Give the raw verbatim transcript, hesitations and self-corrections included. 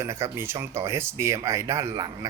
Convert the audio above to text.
นะครับ มีช่องต่อ HDMI ด้านหลังนะ